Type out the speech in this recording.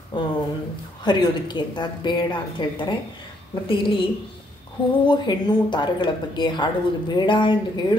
ಹರಿಯೋದಕ್ಕೆ ಅಂತ, ಅದು ಬೇಡ ಅಂತ ಹೇಳ್ತಾರೆ. ಮತ್ತು ಇಲ್ಲಿ ಹೂವು ಹೆಣ್ಣು ತಾರೆಗಳ ಬಗ್ಗೆ ಹಾಡುವುದು ಬೇಡ ಎಂದು ಹೇಳು.